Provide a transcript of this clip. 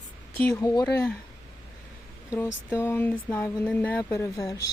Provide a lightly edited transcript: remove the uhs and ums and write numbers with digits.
Ті гори просто, не знаю, вони не перевершені.